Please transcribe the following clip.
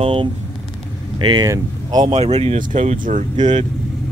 Home, and all my readiness codes are good.